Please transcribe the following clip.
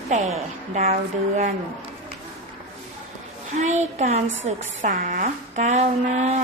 แต่ดาวเดือน ให้การศึกษาก้าวหน้า